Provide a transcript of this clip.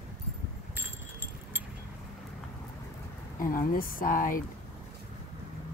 And on this side,